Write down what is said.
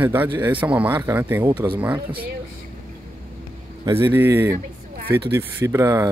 Verdade, essa é uma marca, né? Tem outras marcas. Mas ele é feito de fibra.